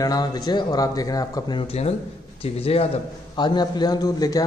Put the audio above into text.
मेरा नाम है विजय और आप देख रहे हैं आपका अपने यूट्यूब चैनल दी विजय यादव। आज मैं आपके लिए तो लेके आया।